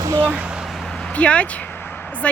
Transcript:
Було 5.